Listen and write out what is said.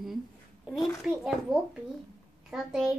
Wiepie en Woppie gaat even.